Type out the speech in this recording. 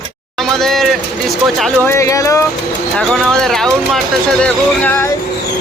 আমাদের ডিস্কো চালু হয়ে গেল, এখন আমাদের রাউন্ড মারতেছে দেখুন গাইস।